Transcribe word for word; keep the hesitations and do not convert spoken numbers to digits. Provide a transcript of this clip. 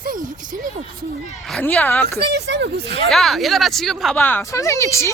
학생이 이렇게 셀 리가 없어요. 아니야. 그, 학생이 세면 그 야, 얘들아, 지금 봐봐. 선생님. 진.